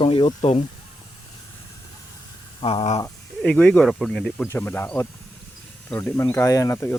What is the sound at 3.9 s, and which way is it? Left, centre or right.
Speech, centre.